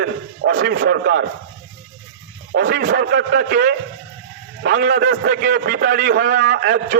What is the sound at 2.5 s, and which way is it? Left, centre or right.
A man's voice, right.